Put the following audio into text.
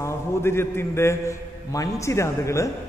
സാഹോദര്യത്തിന്റെ മൺചിരാതുകൾ.